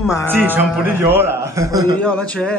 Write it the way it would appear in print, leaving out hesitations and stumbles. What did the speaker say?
Ma Sì, c'è un po' di viola. Un po' di viola c'è.